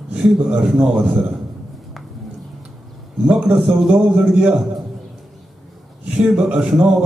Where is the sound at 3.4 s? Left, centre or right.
Centre.